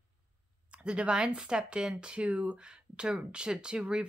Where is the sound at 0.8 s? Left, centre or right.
Right.